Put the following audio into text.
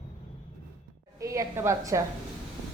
এই একটা বাচ্চা।